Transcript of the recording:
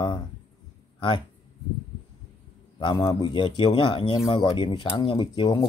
2. Làm buổi chiều nhá, anh em gọi điện buổi sáng nha, buổi chiều không.